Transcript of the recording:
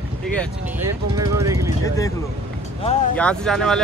ठीक है। ये पोंगे को देख लीजिए, ये देख लो। यहाँ से जाने वाले।